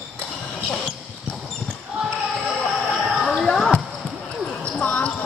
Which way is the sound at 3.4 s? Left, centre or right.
Centre.